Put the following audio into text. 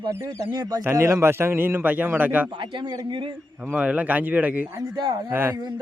பட்டு தண்ணியை பாய்ச்சி. தண்ணியெல்லாம் பாய்ச்சிட்டாங்க, நீ இன்னும் பாய்க்காம கிடக்கா. பாய்க்காம கிடங்குது. ஆமாம், எல்லாம் காஞ்சி போய் கிடக்கு. காஞ்சிட்டா அதனால இவன்.